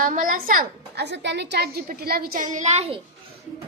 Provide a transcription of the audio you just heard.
मला सांग, असं त्याने चॅट जीपीटीला विचारलेलं आहे.